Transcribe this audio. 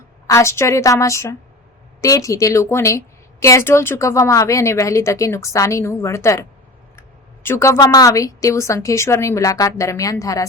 આશ્ચર્યતામાં છે. તેથી તે લોકોને કેશડોલ ચૂકવવામાં આવે અને વહેલી તકે નુકસાનીનું વળતર ચૂકવવામાં આવે તેવું શંખેશ્વરની મુલાકાત દરમિયાન ધારા.